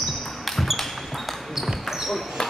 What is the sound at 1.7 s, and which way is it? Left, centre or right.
Basketball bounce, centre.